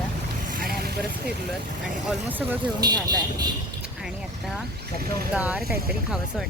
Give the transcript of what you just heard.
आणि आम्ही बरंच फिरलो आणि ऑलमोस्ट सगळं घेऊन झालं आहे आणि आता गार काहीतरी खावंसं वाटतं.